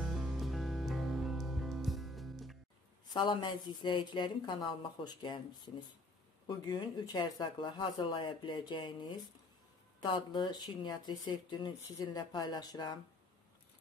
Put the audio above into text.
Salam əziz izləyicilərim, kanalıma xoş gəlmisiniz. Bugün 3 ərzaqla hazırlaya biləcəyiniz dadlı şirniyyat reseptini sizinlə paylaşıram.